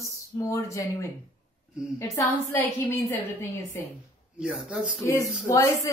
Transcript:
More genuine. It sounds like he means everything he's saying. Yeah, that's true. His voice.